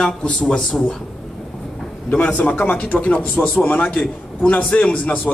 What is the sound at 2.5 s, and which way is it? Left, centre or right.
A man's voice, left.